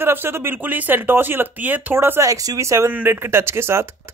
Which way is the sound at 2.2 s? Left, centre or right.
Right.